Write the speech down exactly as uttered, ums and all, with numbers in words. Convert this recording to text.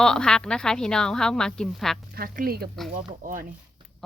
ผักนะคะ พี่น้องเข้ามากินผัก ผักลีกับปูว่าพอนี่